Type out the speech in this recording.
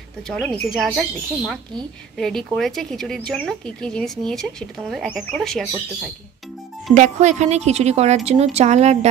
তো চলো নিচে যাওয়া যাক, দেখি মা কি রেডি করেছে খিচুড়ির জন্য, কি কি জিনিস নিয়েছে সেটা তোমাদের এক এক করে শেয়ার করতে থাকি। দেখো এখানে খিচুড়ি করার জন্য চাল আর